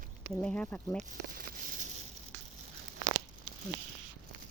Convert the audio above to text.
เห็นไหมคะผักแม็ก